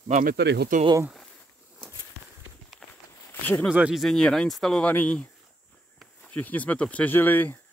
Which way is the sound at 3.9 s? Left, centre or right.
Centre.